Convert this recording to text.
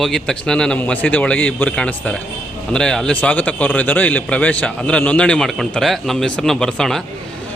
ಹೋಗಿದ ತಕ್ಷಣ ನಮ್ಮ ಮಸೀದಿ ಒಳಗೆ ಇಬ್ಬರು ಕಾಣಿಸ್ತಾರೆ. ಅಂದರೆ ಅಲ್ಲಿ ಸ್ವಾಗತ ಕೋರರಿದ್ದರು, ಇಲ್ಲಿ ಪ್ರವೇಶ ಅಂದರೆ ನೋಂದಣಿ ಮಾಡ್ಕೊತಾರೆ. ನಮ್ಮ ಹೆಸರನ್ನ ಬರ್ಸೋಣ.